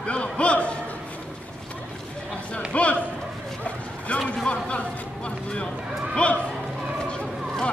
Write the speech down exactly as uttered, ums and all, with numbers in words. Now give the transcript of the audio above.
يلا فوز. أحسن فوز. جاوب واحد واحد واحد. فوز.